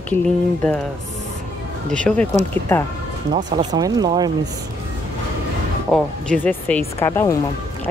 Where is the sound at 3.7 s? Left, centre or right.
Centre.